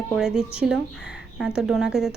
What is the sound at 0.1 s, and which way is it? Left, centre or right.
A woman's voice, centre.